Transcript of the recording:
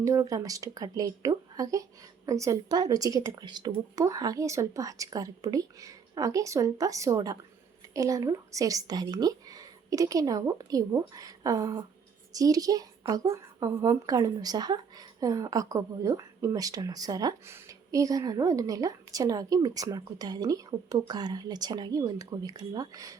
200 ಗ್ರಾಮಷ್ಟು ಕಡಲೆ ಹಿಟ್ಟು, ಹಾಗೆ ಒಂದು ಸ್ವಲ್ಪ ರುಚಿಗೆ ತಕ್ಕಷ್ಟು ಉಪ್ಪು, ಹಾಗೆ ಸ್ವಲ್ಪ ಅಚ್ಚ ಖಾರದ ಪುಡಿ, ಹಾಗೆ ಸ್ವಲ್ಪ ಸೋಡಾ ಎಲ್ಲನೂ ಸೇರಿಸ್ತಾ ಇದ್ದೀನಿ. ಇದಕ್ಕೆ ನೀವು ಜೀರಿಗೆ ಹಾಗೂ ಓಂಕಾಳನ್ನು ಸಹ ಹಾಕ್ಕೋಬೋದು ನಿಮ್ಮಷ್ಟಾನುಸಾರ. ಈಗ ನಾನು ಅದನ್ನೆಲ್ಲ ಚೆನ್ನಾಗಿ ಮಿಕ್ಸ್ ಮಾಡ್ಕೋತಾ ಇದ್ದೀನಿ. ಉಪ್ಪು ಖಾರ ಎಲ್ಲ ಚೆನ್ನಾಗಿ ಹೊಂದ್ಕೋಬೇಕಲ್ವ.